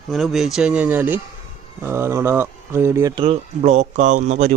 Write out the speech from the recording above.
അങ്ങനെ ഉപയോഗിച്ച് കഴിഞ്ഞ് കഴിഞ്ഞാൽ നമ്മുടെ റേഡിയേറ്റർ ബ്ലോക്ക് ആവുന്ന പരിപാടി.